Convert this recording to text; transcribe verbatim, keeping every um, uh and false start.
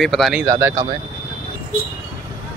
पता नहीं ज़्यादा कम है।